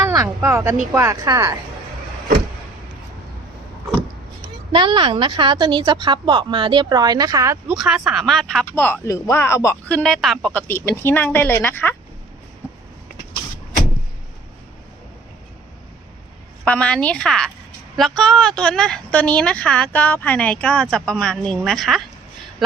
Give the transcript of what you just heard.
านหลังต่อกันดีกว่าค่ะ ด้านหลังนะคะ ตัวนี้จะพับเบาะมาเรียบร้อยนะคะ ลูกค้าสามารถพับเบาะหรือว่าเอาเบาะขึ้นได้ตามปกติเป็นที่นั่งได้เลยนะคะ ประมาณนี้ค่ะ แล้วก็ตัวนี้นะคะ ก็ภายในก็จะประมาณหนึ่งนะคะ